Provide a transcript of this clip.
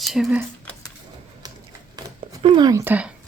Siewy. No i te.